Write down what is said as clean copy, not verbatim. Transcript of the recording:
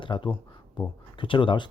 하더라도 뭐 교체로 나올